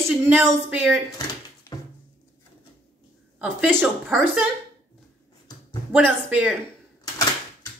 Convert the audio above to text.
Should know, Spirit. Official person? What else, Spirit?